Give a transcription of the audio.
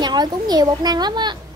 Nhồi cũng nhiều bột năng lắm á.